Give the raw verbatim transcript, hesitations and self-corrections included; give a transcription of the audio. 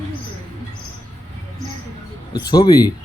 ছবি।